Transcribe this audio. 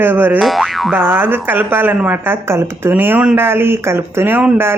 Flavour బాగా కలపాలన్నమాట. కలుపుతూనే ఉండాలి, కలుపుతూనే ఉండాలి.